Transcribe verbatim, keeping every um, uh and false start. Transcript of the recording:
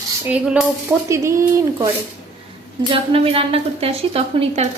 এগুলো প্রতিদিন করে, যখন আমি রান্না করতে আসি তখনই তার।